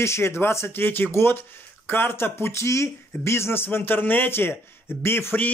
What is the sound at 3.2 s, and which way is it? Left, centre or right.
A man's voice, left.